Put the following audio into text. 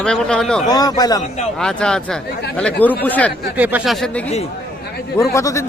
মনে হলো? পাইলাম। আচ্ছা আচ্ছা, তাহলে গরু পুষেন, একটু এপাশে আসেন দেখি। গরু কতদিন?